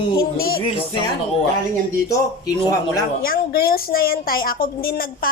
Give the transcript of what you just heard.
Hindi. Grills na yan, galing yan dito. Kinuha mo lang. Yung grills na yan, tay, ako din.